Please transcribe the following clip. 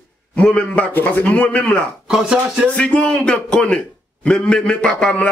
Mwen menm m pa kwè, paske mwen menm la, si gon oungan k konnen, men papa m la.